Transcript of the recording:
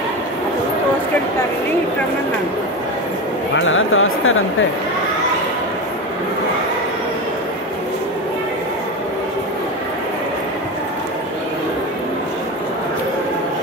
అటు తోసుకెళ్తారని ఇటు రమ్మన్నాను. వాళ్ళు అలా తోస్తారు అంతే.